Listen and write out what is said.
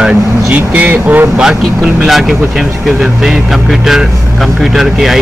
GK और बाकी कुल मिला के कुछ एमसीक्यूज होते हैं। कंप्यूटर के।